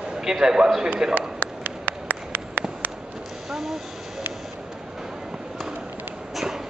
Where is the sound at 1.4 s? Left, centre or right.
Right.